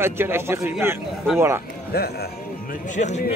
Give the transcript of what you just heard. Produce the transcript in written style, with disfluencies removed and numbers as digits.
شارع الشيخ جميع وراء. لا، الشيخ جميع.